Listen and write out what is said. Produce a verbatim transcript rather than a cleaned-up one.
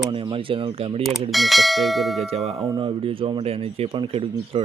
અને અમારી ચેનલ ગામડિયા ખેડૂતને સબસ્ક્રાઈબ કરો, જેથી આવા અવનવા વિડીયો જોવા માટે. અને જે પણ ખેડૂત મિત્રો.